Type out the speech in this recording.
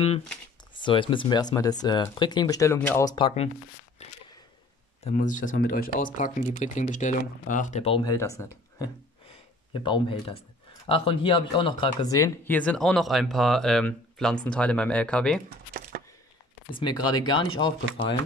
So, jetzt müssen wir erstmal das Bricklink-Bestellung hier auspacken. Dann muss ich das mal mit euch auspacken, die Bricklink-Bestellung. Ach, der Baum hält das nicht. Der Baum hält das nicht. Ach, und hier habe ich auch noch gerade gesehen, hier sind auch noch ein paar Pflanzenteile in meinem LKW. Ist mir gerade gar nicht aufgefallen.